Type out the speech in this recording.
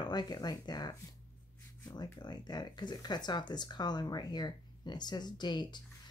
Don't like it like that. I don't like it like that because it cuts off this column right here and it says date.